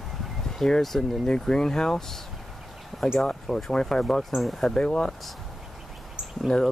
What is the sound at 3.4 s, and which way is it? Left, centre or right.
Speech, centre.